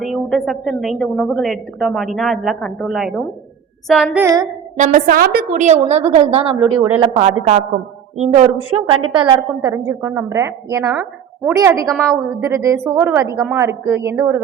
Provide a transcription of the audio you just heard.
ஊட்டச்சத்து நிறைந்த உணவுகள் எடுத்துக்கிட்டோம் அப்படின்னா அதெல்லாம் கண்ட்ரோல் ஆகிடும். ஸோ வந்து நம்ம சாப்பிடக்கூடிய உணவுகள் தான் நம்மளுடைய உடலை பாதுகாக்கும். இந்த ஒரு விஷயம் கண்டிப்பாக எல்லாருக்கும் தெரிஞ்சிருக்கும்னு நம்புகிறேன். ஏன்னா முடி அதிகமாக உதிருது, சோர்வு அதிகமாக இருக்குது, எந்த ஒரு